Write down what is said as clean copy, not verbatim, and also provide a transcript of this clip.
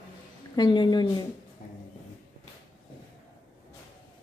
Nyunyu.